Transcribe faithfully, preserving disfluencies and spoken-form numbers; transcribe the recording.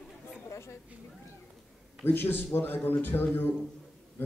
Изображает мимикрию. Which is what I'm gonna tell you.